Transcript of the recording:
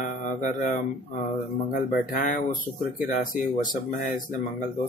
अगर मंगल बैठा है वो शुक्र की राशि वृषभ में है, इसलिए मंगल दोष।